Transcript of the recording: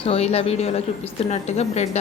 So ఇలా వీడియోలో చూపిస్తున్నట్టుగా బ్రెడ్.